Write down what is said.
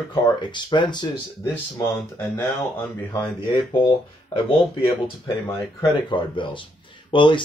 Car expenses this month, and now I'm behind the eight ball. I won't be able to pay my credit card bills. Well, at least